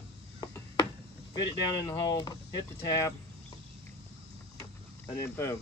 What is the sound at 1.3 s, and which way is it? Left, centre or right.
Speech, centre.